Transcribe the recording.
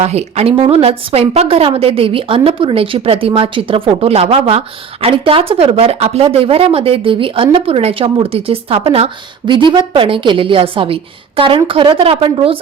आहे आणि म्हणूनच स्वयंपाकघरामध्ये देवी अन्नपूर्णेची प्रतिमा, चित्र, फोटो लावावा आणि त्याचबरोबर आपल्या देव्हाऱ्यामध्ये देवी अन्नपूर्णेच्या मूर्तीची स्थापना विधिवतपणे केलेली असावी. कारण खरं तर आपण रोज